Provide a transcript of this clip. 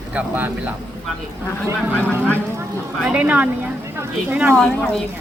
กลับบ้านไม่หลับ ไม่ได้นอนไหมยังได้นอนไหมยัง